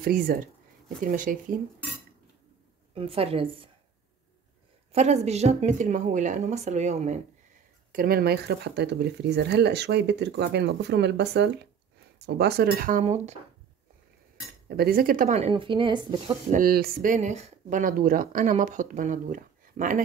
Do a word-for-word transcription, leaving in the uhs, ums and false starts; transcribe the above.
الفريزر مثل ما شايفين، مفرز مفرز بالجاط مثل ما هو، لأنه ما صار له يومين، كرمال ما يخرب حطيته بالفريزر. هلا شوي بتركه عبين ما بفرم البصل وبعصر الحامض. بدي ذكر طبعا انه في ناس بتحط للسبانخ بندورة، أنا ما بحط بندورة، مع انها.